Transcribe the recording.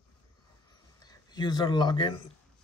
User login.